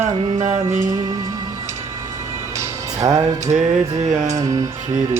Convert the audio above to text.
만남이 잘 되지 않기를.